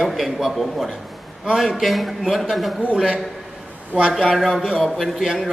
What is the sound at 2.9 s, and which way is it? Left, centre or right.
A man's voice, right.